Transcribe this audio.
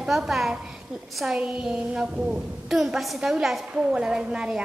Paber sai nagu, tõmbas seda ülespoole veel märjaks.